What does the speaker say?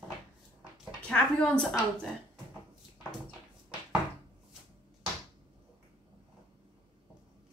Capricorn's out there.